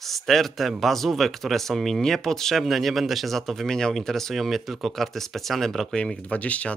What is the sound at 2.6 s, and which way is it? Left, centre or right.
Speech, centre.